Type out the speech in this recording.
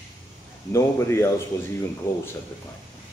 Nobody else was even close at the time.